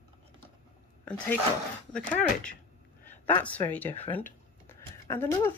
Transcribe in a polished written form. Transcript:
and take off the carriage. That's very different. And another